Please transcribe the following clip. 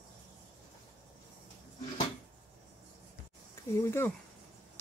Okay, here we go.